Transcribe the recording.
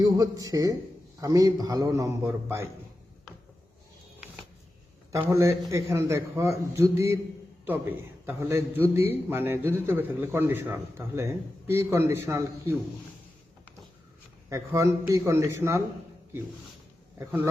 Q হচ্ছে আমি ভালো নম্বর পাই। তাহলে এখানে দেখো, যদি তবে, তাহলে যদি মানে যদি তবে থাকলে কন্ডিশনাল, তাহলে P conditional Q. এখন P conditional Q এখন।